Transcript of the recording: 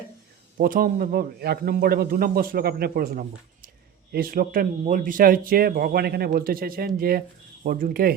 প্রথম এবং 1 নম্বর এবং 2 নম্বর শ্লোক আপনাদের পড়ে শোনাবো। এই শ্লোকটার মূল বিষয় হচ্ছে, ভগবান এখানে বলতে চেয়েছেন যে অর্জুনকে,